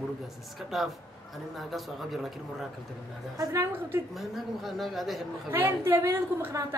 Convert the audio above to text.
Murugaas iska dhaaf. Ani naagaas waa qab jir, laakiin maraa kala taga naagaas. Had naag ma qabtid? Ma naag ma naag adeehan ma qabin. Hayan intee habeenada ku maqnaata?